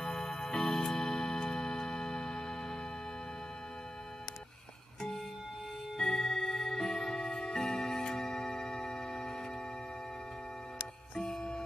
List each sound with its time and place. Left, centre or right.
0.0 s music: centre
5.9 s music: centre
11.1 s music: left